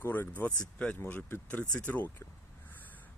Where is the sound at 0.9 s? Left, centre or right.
Left.